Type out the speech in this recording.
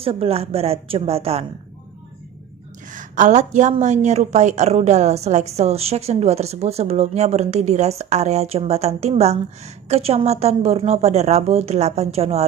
Sebelah barat jembatan. Alat yang menyerupai rudal Seleksel Section 2 tersebut sebelumnya berhenti di rest area Jembatan Timbang, Kecamatan Borno pada Rabu 8 Januari.